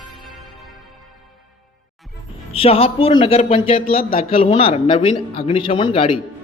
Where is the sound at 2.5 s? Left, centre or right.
Left.